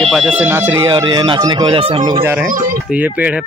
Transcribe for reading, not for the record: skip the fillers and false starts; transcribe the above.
ये बाजा से नाच रही है और ये नाचने की वजह से हम लोग जा रहे हैं। तो ये पेड़ है।